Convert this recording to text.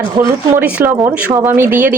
আর হলুদ মরিচ লবণ সব আমি দিয়ে।